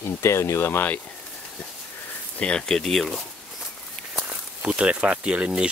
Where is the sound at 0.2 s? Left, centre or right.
Left.